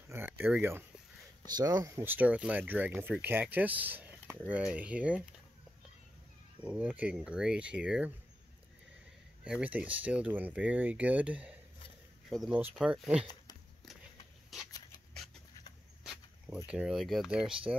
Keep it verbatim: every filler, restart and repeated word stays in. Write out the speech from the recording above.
Alright, here we go. So, we'll start with my dragon fruit cactus right here. Looking great here. Everything's still doing very good for the most part. Looking really good there still.